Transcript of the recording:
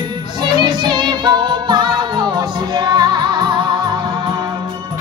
是否把我想？